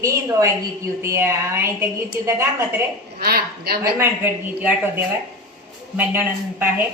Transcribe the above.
પીંદોવા ગયું તે અહીં તો ગયું તો ગામત રે. હા, ગામ. હનુમાનગઢ ગયું આટો દેવા મારી નણંદ પાસે.